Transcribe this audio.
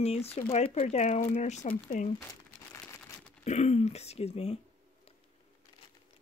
Needs to wipe her down or something. Excuse me.